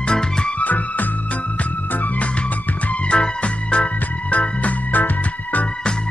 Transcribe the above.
(no speech)